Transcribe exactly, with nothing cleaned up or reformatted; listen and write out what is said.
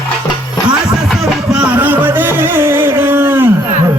आशा सव पारावडे.